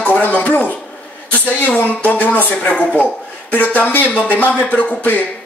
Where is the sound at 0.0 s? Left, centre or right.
Left.